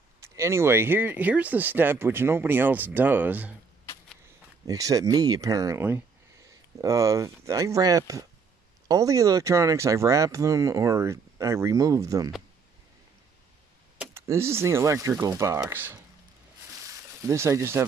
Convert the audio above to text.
Anyway, here's the step which nobody else does, except me apparently. I wrap all the electronics, I wrap them or I remove them. This is the electrical box. This I just have